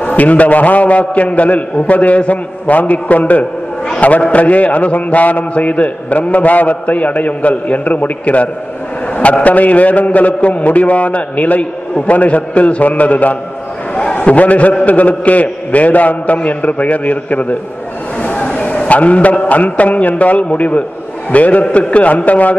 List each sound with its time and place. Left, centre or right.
0.0 s a man's voice: left